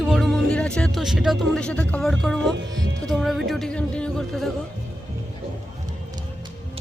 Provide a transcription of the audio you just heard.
বড় মন্দির আছে, তো সেটাও তোমাদের সাথে কভার করব। তো তোমরা ভিডিওটি কন্টিনিউ করতে থাকো।